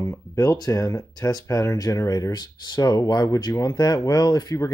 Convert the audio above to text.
Built-in test pattern generators. So why would you want that? Well, if you were